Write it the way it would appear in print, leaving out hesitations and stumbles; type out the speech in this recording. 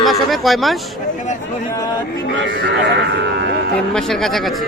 মাস হবে? কয় মাস? 3 মাসের কাছাকাছি।